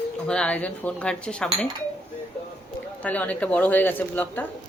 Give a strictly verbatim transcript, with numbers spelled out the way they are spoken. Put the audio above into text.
ওখানে আরেকজন ফোন ঘাটছে সামনে। তাহলে অনেকটা বড় হয়ে গেছে ব্লগটা।